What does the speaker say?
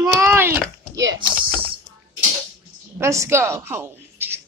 Life! Yes. Let's go home.